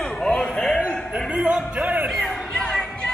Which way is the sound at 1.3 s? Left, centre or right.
Right.